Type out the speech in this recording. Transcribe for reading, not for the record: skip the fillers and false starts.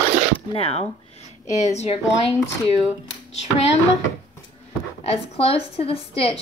now is you're going to trim as close to the stitch.